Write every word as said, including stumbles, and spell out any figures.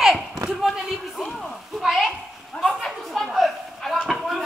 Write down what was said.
Tout le monde est libre ici. Vous voyez? On fait tout ce qu'on veut. Alors, tout le monde.